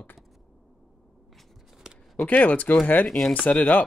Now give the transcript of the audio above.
Okay, let's go ahead and set it up.